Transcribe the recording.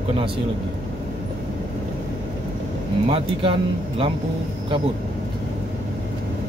Bukan AC lagi. Matikan lampu kabut.